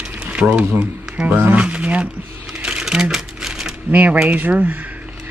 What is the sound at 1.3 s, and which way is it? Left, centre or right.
Speech, right.